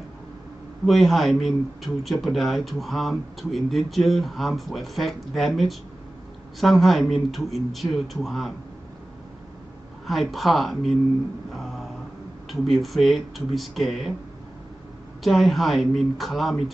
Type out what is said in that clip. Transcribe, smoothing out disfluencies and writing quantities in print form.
Wei hai mean to jeopardize, to harm, to endanger, harmful effect, damage. Sang hai mean to injure, to harm. Hai pa mean to be afraid, to be scared. Jai hai mean calamity.